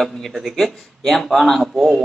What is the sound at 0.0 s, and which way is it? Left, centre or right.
Speech, centre.